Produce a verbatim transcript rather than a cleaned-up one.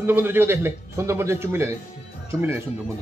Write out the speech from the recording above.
सुंदर मुंदर जी को देख ले, सुंदर मुंदर चुम्मी ले ले, चुम्मी ले ले सुंदर मुंदर।